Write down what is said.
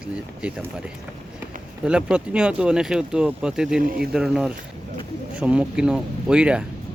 যেতাম পারি। তাহলে প্রতিনিয়ত অনেকেও তো প্রতিদিন এই ধরনের সম্মুখীন হইরা।